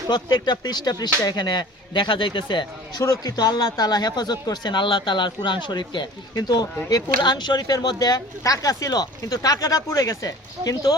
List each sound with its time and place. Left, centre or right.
0.1 s speech: left
3.0 s speech: left
6.3 s speech: left